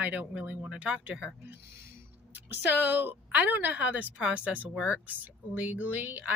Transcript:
I don't really want to talk to her. So I don't know how this process works legally.